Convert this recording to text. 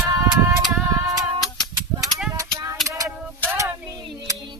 आला. सांगा सांगा रुक्मिणी.